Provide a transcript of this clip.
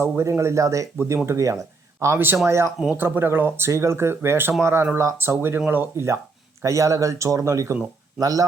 സൗകര്യങ്ങളില്ലാതെ ബുദ്ധിമുട്ടുകയാണ്. ആവശ്യമായ മൂത്രപ്പുരകളോ സ്ത്രീകൾക്ക് വേഷം മാറാനുള്ള സൗകര്യങ്ങളോ ഇല്ല. കയ്യാലകൾ ചോർന്നൊലിക്കുന്നു. നല്ല